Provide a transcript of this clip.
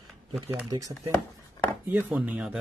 जो कि आप देख सकते हैं। ये फ़ोन नहीं आता।